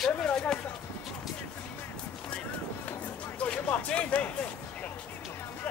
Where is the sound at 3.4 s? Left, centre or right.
Left.